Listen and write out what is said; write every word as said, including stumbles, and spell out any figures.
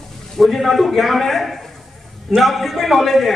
मुझे ना तो ज्ञान है, ना मुझे कोई नॉलेज है।